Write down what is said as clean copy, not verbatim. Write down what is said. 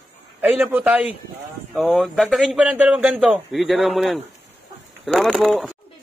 Ayun lang po, tay. Oh, dagdagan niyo pa ng dalawang ganito. Sige, dyan lang muna yan. Salamat po.